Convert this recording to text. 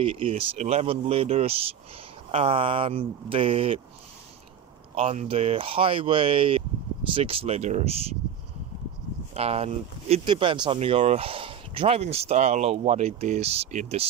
is 11 liters, and on the highway 6 liters. And it depends on your driving style what it is in the